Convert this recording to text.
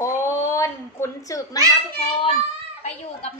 คนขุนศึกนะคะทุกคนไปอยู่กับ